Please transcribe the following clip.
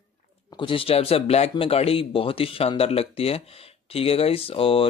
कुछ इस टाइप से ब्लैक में गाड़ी बहुत ही शानदार लगती है, ठीक है गाइस। और